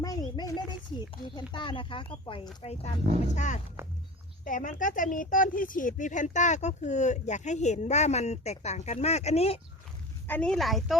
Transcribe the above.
ไม่ได้ฉีดวีแพนต้านะคะ ก็ปล่อยไปตามธรรมชาติ แต่มันก็จะมีต้นที่ฉีดวีแพนต้าก็คืออยากให้เห็นว่ามันแตกต่างกันมาก อันนี้หลายต้น